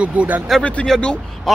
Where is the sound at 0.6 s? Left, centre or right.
Centre.